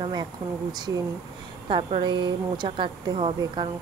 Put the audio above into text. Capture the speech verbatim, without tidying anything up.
এখন গুছিয়ে নিই, তারপরে মোচা কাটতে হবে, কারণ।